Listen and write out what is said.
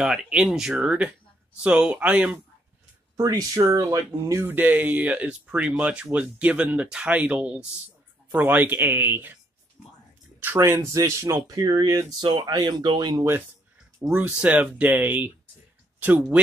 Got injured. So I am pretty sure, like, New Day is pretty much was given the titles for, like, a transitional period. So I am going with Rusev Day to win.